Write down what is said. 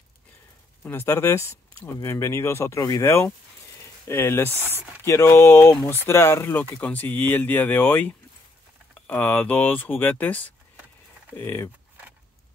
Buenas tardes, bienvenidos a otro video. Les quiero mostrar lo que conseguí el día de hoy. Dos juguetes.